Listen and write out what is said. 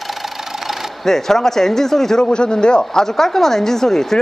네, 저랑 같이 엔진 소리 들어보셨는데요. 아주 깔끔한 엔진 소리.